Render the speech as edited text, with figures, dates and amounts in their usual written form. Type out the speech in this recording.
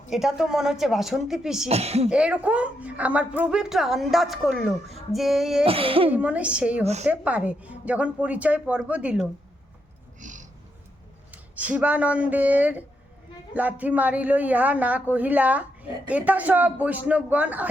এটা তো মনে হচ্ছে বাসন্তী পিসি। এরকম আমার প্রভু একটু আন্দাজ করলো যে এই মনে সেই হতে পারে, যখন পরিচয় পর্ব দিল। শিবানন্দের লাথি মারিল ইহা না কহিলা, এটা সব বৈষ্ণবগণ।